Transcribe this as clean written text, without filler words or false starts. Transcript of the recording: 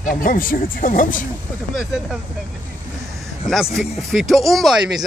تمام شد، تمام شد. نه، فیتو اون بای می‌زنه.